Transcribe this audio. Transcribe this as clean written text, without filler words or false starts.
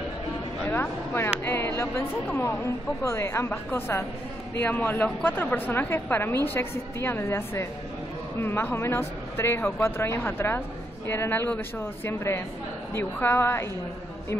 Ahí va. Bueno, lo pensé como un poco de ambas cosas. Digamos, los cuatro personajes para mí ya existían desde hace más o menos 3 o 4 años atrás y eran algo que yo siempre dibujaba y